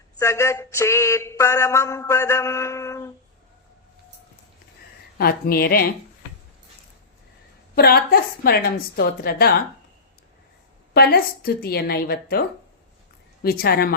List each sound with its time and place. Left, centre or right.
0.2 s a sound: centre
5.1 s a woman's voice: left
7.8 s a woman's voice: left
10.9 s a woman's voice: left
13.4 s a woman's voice: left